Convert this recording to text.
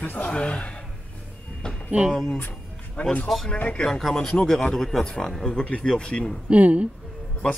Feststellen. Und dann kann man schnurgerade rückwärts fahren, also wirklich wie auf Schienen. Was